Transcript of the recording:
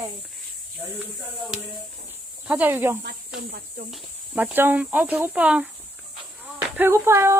가자, 유경. 맛좀, 맛좀. 맞점. 어, 배고파. 배고파요.